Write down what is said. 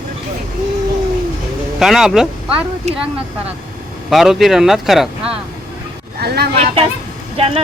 का ना आपलं? पार्वती रंगनाथ खरात. पार्वती रंगनाथ खरात. हा.